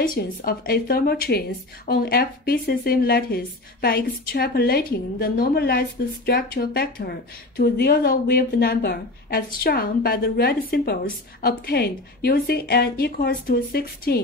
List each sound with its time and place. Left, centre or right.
0.0 s a woman's voice: left